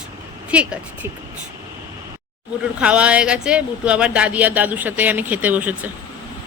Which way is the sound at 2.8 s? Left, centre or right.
Centre.